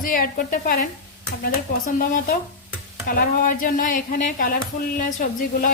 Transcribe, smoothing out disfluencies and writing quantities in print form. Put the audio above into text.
Add করতে পারেন আপনাদের পছন্দ মতো কালার হওয়ার জন্য। এখানে কালারফুল সবজিগুলো।